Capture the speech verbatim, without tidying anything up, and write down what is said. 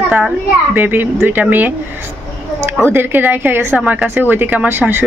তার বেবি দুইটা মেয়ে, ওদেরকে রাইখা গেছে আমার কাছে। ওইদিকে আমার শাশুড়ি।